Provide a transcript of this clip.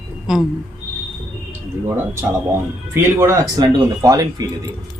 ఇది కూడా చాలా బాగుంది. ఫీల్ కూడా ఎక్సలెంట్ గా ఉంది. ఫాలిన్ ఫీల్ ఇది.